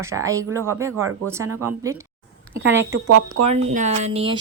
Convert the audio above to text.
আর এইগুলো হবে, ঘর গোছানো কমপ্লিট। এখানে একটু পপকর্ন নিয়ে।